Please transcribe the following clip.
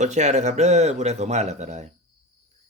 กดแชร์ด้วยครับเด้อ ผู้ใดเข้ามาแล้วก็ได้